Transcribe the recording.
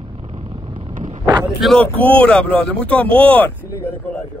Que loucura, brother. Muito amor. Se liga, Nicolás.